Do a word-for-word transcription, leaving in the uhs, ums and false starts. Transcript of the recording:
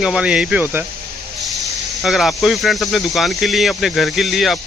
हमारे यहीं पे होता है। अगर आपको भी फ्रेंड्स अपने दुकान के लिए, अपने घर के लिए आप।